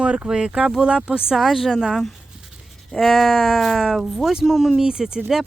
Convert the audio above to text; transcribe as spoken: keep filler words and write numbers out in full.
Морква, яка була посаджена е, в восьмому місяці для